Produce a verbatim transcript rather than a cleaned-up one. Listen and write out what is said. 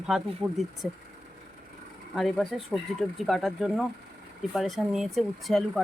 ভাত উপর দিচ্ছে। আর এপাশে সবজি টবজি কাটার জন্য প্রিপারেশান নিয়েছে, উচ্ছে আলু।